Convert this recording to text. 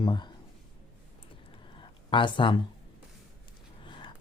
Assam.